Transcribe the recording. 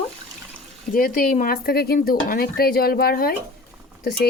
যেহেতু এই মাছ থেকে কিন্তু অনেকটাই জল বার হয়, তো সেই।